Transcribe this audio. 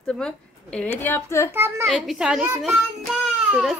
Mı? Evet, yaptı. Tamam. Evet, bir tanesini. Sıra bende. Sıra.